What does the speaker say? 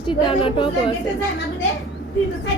মিষ্টিতে আনা টকও আছে।